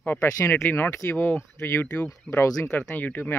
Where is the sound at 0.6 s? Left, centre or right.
Left.